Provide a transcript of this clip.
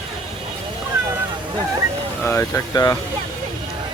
এটা একটা।